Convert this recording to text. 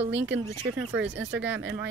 A link in the description for his Instagram and my